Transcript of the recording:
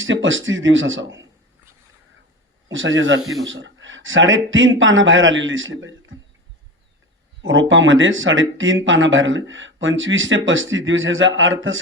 ते 35 दिवस असावं. ऊसाच्या जातीनुसार 3.5 पानं बाहेर आलेली दिसली पाहिजेत. रोपामध्ये 3.5 पानं बाहेर आले 25 ते 35 दिवस. याचा अर्थ.